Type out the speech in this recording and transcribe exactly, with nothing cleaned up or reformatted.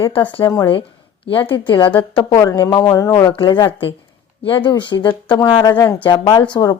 येत असल्यामुळे या तिथीला दत्त पौर्णिमा म्हणून ओळखले जाते. या दिवशी दत्त महाराजांच्या बालस्वरूप.